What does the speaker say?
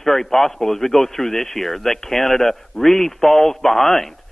Very possible as we go through this year that Canada really falls behind.